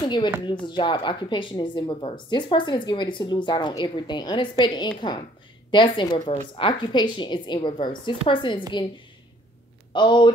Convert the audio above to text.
Get ready to lose a job. Occupation is in reverse. This person is getting ready to lose out on everything. Unexpected income. That's in reverse. Occupation is in reverse. This person is getting, oh,